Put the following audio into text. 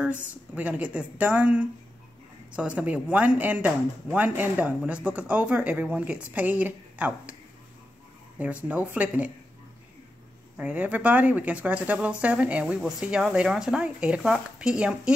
We're going to get this done. So it's going to be a one and done. One and done. When this book is over, everyone gets paid out. There's no flipping it. All right, everybody, we can scratch a 007, and we will see y'all later on tonight, 8 o'clock p.m.